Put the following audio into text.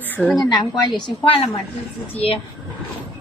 那个南瓜有些坏了嘛，就直接。